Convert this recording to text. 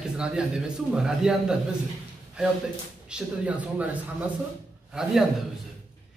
Radian demaysiz, umuman radianda biz hayotda ishlatadigan sonlarimiz hammasi radianda o'zi.